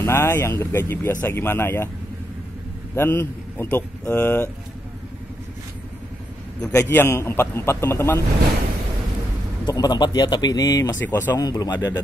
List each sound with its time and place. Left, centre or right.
0.0 s a man's voice: left
3.0 s speech: left
6.8 s a man's voice: left
9.7 s speech: left
11.0 s speech: left
11.3 s speech: left